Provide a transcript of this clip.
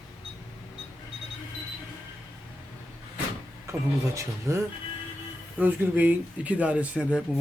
Kapımız açıldı. Özgür Bey'in iki dairesine de bu